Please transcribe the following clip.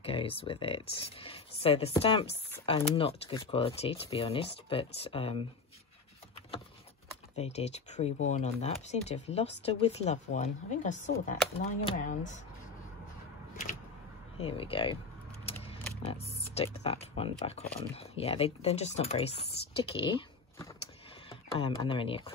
Goes with it. So the stamps are not good quality, to be honest, but they did pre-warn on that. I seem to have lost a with love one. I think I saw that lying around. Here we go. Let's stick that one back on. Yeah, they're just not very sticky. And they're only a